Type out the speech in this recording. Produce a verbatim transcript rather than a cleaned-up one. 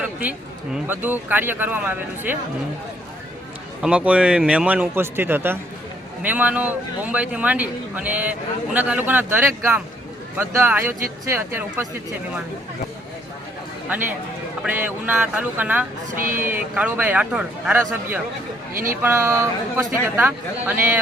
તરફથી હમ. બધું કાર્ય કરવામાં આવેલું છે. હમ. આમાં કોઈ મહેમાન ઉપસ્થિત હતા? મહેમાનો મુંબઈથી માંડી અને ઉના તાલુકાના દરેક ગામ બધા આયોજિત છે, અત્યારે ઉપસ્થિત છે મહેમાનો. અને આપણે ઉના તાલુકાના શ્રી કાળુભાઈ રાઠોડ ધારાસભ્ય એની પણ ઉપસ્થિત હતા અને.